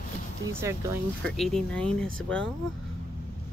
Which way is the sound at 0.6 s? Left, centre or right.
Centre.